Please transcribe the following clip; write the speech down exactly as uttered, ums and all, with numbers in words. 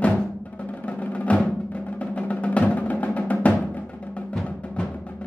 (no speech)